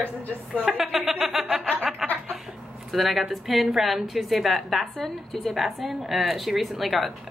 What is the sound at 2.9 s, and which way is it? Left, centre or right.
A woman's voice, centre.